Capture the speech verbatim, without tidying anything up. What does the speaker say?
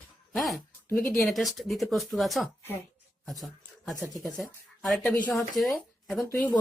হ্যাঁ, তুমি কি ডিএনএ টেস্ট দিতে প্রস্তুত আছো? হ্যাঁ। আচ্ছা আচ্ছা, ঠিক আছে। আরেকটা বিষয় হচ্ছে, এখন তুমি।